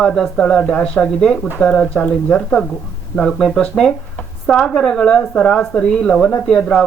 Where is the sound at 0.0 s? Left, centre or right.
Centre.